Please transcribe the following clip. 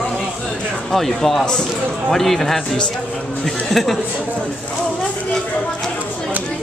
Oh, you boss. Why do you even have these?